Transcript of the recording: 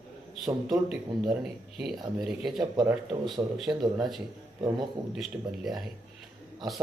समतोल टिकवून धरणे ही अमेरिकेच्या परराष्ट्र व संरक्षण धोरणाचे प्रमुख उद्दिष्ट बनले आहे. असा.